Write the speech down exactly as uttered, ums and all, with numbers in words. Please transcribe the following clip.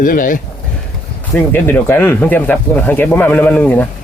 เป็นจังได หนึ่งกับเจ็ดตัวเดียวกันมันเทียมซับหางเก็บบ่มามันมันหนึ่งสินะ